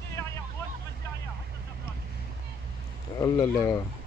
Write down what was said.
Oh là là.